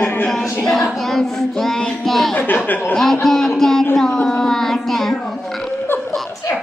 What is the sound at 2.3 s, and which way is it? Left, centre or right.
Speech, left.